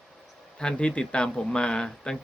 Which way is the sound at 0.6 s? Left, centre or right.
Left.